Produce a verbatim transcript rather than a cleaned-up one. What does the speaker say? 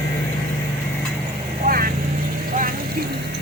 Có ăn, có ăn.